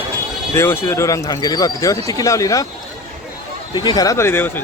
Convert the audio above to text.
देवश्रीच्या डोरांग घाण गेली बघ. देवश्री टिकी लावली ना, टिकी खराब झाली देवश्री.